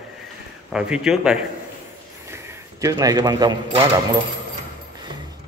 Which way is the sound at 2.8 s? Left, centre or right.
Centre.